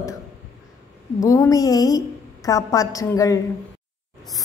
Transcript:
பூமியை காப்பாற்றுங்கள்.